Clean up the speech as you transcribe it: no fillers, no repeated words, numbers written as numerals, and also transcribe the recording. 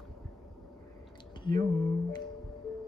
귀여워.